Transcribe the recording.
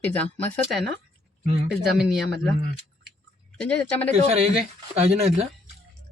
Pizza मस्तच आहे ना? पिझ्झा मिनिया मधला. त्यांच्या त्याच्यामध्ये तो केसर हे घे, पाहिजे ना इथलं.